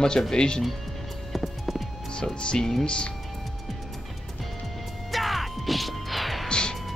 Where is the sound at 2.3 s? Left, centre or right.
Left.